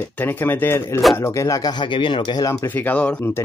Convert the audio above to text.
Tenéis que meter lo que es la caja que viene, lo que es el amplificador.